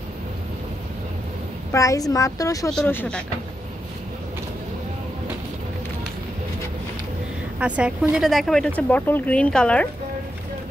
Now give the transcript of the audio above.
Price মাত্র 1700 টাকা। আচ্ছা, এখন যেটা দেখাবো এটা হচ্ছে bottle green colour.